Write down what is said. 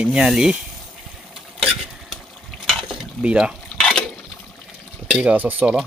ညၣ်လံ ဘံလီၤ, ပတ့ကီးစီစီလီၤ.